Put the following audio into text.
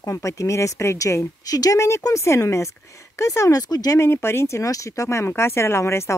Compătimire spre Jane. Și gemenii cum se numesc? Când s-au născut gemenii, părinții noștri tocmai mâncaseră la un restaurant.